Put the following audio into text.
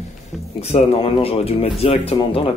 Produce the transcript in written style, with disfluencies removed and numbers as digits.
Donc ça, normalement, j'aurais dû le mettre directement dans la